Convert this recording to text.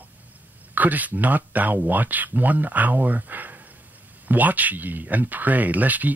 Couldest not thou watch 1 hour? Watch ye and pray, lest ye